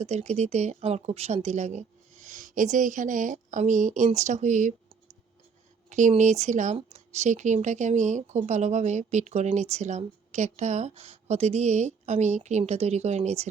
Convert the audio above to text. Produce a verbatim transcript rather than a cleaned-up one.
বাচ্চাদেরকে দিতে আমার খুব শান্তি লাগে। এই যে এখানে আমি Insta whip cream নিয়েছিলাম, সেই ক্রিমটাকে আমি খুব ভালোভাবে বিট করে নিচ্ছিলাম। কেকটা হতে দিয়েই আমি ক্রিমটা তৈরি করে নিয়েছিলাম।